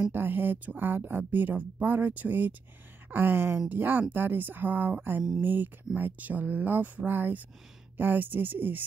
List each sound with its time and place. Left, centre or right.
0.1 s speech: right